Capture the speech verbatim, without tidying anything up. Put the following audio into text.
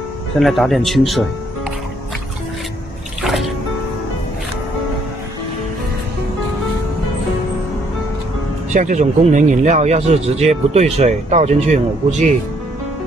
先来打点清水。像这种功能饮料，要是直接不兑水倒进去，我估计。